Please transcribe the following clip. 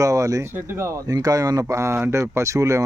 కావాలి. షెడ్ కావాలి. ఇంకా ఏమన్నా అంటే పశువులు ఏమన్నా.